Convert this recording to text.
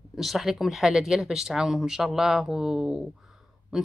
نشرح لكم الحالة دياله باش تعاونوه ان شاء الله.